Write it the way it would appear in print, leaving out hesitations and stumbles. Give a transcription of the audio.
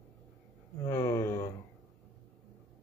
Oh.